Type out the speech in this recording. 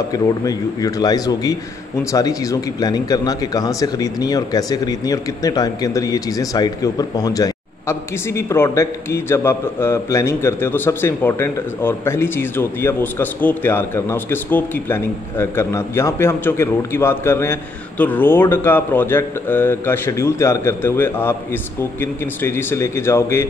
आपके रोड में यूटिलाइज़ होगी, उन सारी चीज़ों की प्लानिंग करना कि कहाँ से ख़रीदनी है और कैसे ख़रीदनी है और कितने टाइम के अंदर ये चीज़ें साइट के ऊपर पहुँच जाएँ। अब किसी भी प्रोडक्ट की जब आप प्लानिंग करते हो तो सबसे इम्पॉर्टेंट और पहली चीज़ जो होती है वो उसका स्कोप तैयार करना, उसके स्कोप की प्लानिंग करना। यहाँ पे हम चूँकि रोड की बात कर रहे हैं तो रोड का प्रोजेक्ट का शेड्यूल तैयार करते हुए आप इसको किन किन स्टेजेस से लेके जाओगे।